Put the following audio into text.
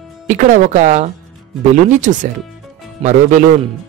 ఇక్కడ ఒక బెలూన్ని చూశారు, మరో బెలూన్.